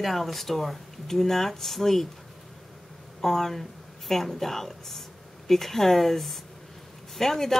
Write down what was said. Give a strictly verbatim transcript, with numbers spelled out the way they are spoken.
Dollar store. Do not sleep on Family Dollars, because Family Dollar.